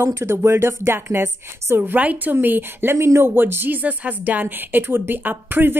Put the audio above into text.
To the world of darkness. So write to me. Let me know what Jesus has done. It would be a privilege.